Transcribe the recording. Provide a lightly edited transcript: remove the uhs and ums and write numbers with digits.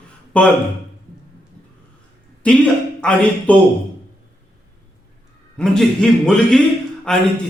पण ती आणि तो, म्हणजे ही मुलगी आणि ती.